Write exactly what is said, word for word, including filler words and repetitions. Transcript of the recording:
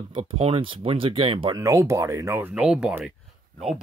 Opponents wins a game, but nobody knows nobody. Nobody.